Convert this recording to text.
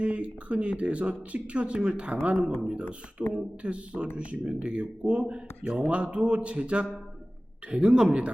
Taken이 돼서 찍혀짐을 당하는 겁니다. 수동태 써주시면 되겠고, 영화도 제작되는 겁니다.